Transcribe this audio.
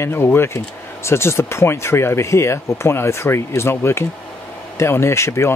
All working. So it's just the 0.3 over here, or 0.03 is not working. That one there should be on.